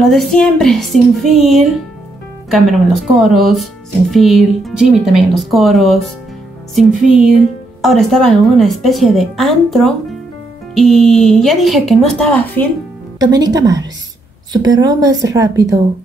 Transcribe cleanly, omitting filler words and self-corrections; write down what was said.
Lo de siempre, sin Phil, Cameron en los coros, sin Phil, Jimmy también en los coros, sin Phil. Ahora estaban en una especie de antro y ya dije que no estaba Phil. Domenica Mars superó más rápido.